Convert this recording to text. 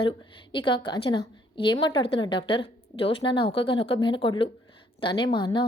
ఇక కాంచన, ఏం మాట్లాడుతున్నారు డాక్టర్? జ్యోత్స్న నా ఒక్కగానొక్క మేనకోడలు, తనే మా అన్న.